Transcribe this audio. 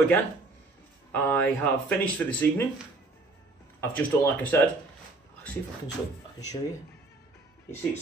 Again, I have finished for this evening. I've just done like I said. I'll see if I can show you. You see, it's